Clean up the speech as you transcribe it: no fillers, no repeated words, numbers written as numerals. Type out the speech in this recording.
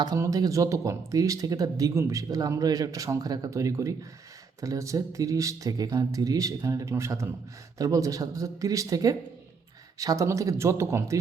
57 থেকে যত কম 30 থেকে তার দ্বিগুণ বেশি। তাহলে আমরা এটা একটা সংখ্যা রেখা তৈরি করি। তাহলে হচ্ছে 30 থেকে, এখানে 30, এখানে লিখলাম 57। তাহলে বলছে 30 থেকে 57 থেকে যত কম 30।